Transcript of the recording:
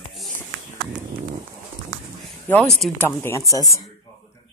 You always do dumb dances.